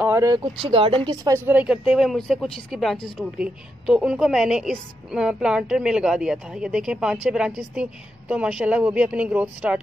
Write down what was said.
और कुछ गार्डन की सफाई सुथराई करते हुए मुझसे कुछ इसकी ब्रांचेस टूट गई, तो उनको मैंने इस प्लांटर में लगा दिया था। ये देखें 5-6 ब्रांचेस थी, तो माशाल्लाह वो भी अपनी ग्रोथ स्टार्ट।